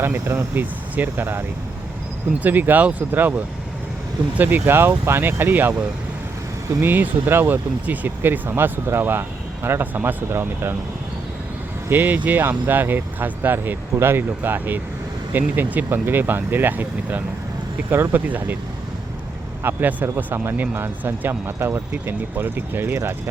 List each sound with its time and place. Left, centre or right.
0.0 s speech: right
6.8 s speech: right
11.9 s speech: right
19.6 s speech: right
20.4 s speech: right
23.0 s speech: right